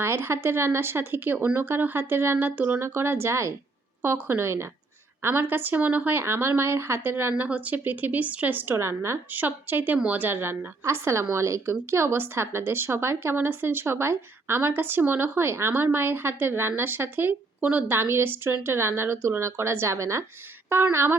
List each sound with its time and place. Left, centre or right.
0.0 s a woman's voice: right
8.7 s a woman's voice: right